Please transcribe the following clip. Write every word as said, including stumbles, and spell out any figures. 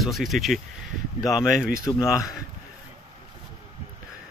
Som si istý, či dáme výstup na